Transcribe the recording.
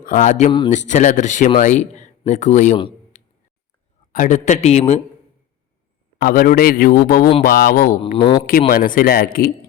ആദ്യം നിശ്ചല ദൃശ്യമായി നിൽക്കുകയും അടുത്ത ടീം അവരുടെ രൂപവും ഭാവവും നോക്കി മനസ്സിലാക്കി.